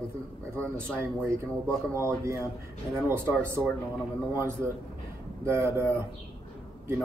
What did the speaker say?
Within the same week, and we'll buck them all again, and then we'll start sorting on them. And the ones that you know,